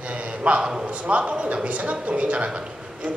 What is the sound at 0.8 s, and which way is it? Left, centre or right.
A man's voice, right.